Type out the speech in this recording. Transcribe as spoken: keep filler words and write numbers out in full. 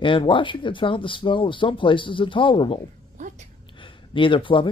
And Washington found the smell of some places intolerable. What? Neither plumbing